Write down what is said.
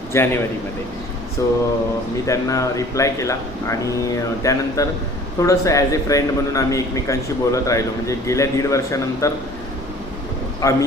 जानेवारीमध्ये. सो मी त्यांना रिप्लाय केला आणि त्यानंतर थोडंसं as a friend म्हणून आम्ही एकमेकांशी बोलत राहिलो. म्हणजे गेल्या 1.5 वर्षानंतर आम्ही.